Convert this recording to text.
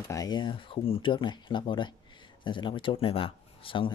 Cái khung trước này lắp vào đây, em sẽ lắp cái chốt này vào xong.